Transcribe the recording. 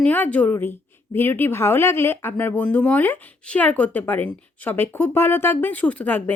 নেওয়া জরুরি। ভিডিওটি ভালো লাগলে আপনার বন্ধু মহলে শেয়ার করতে পারেন। সবাই খুব ভালো থাকবেন, সুস্থ থাকবেন।